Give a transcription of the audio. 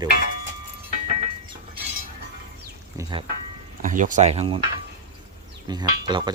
ดู นี่ครับ อ่ะยกใส่ทั้งหมด นี่ครับเราก็